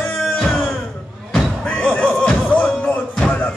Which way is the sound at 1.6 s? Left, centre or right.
Left.